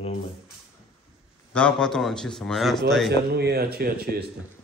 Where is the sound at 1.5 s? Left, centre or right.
Centre.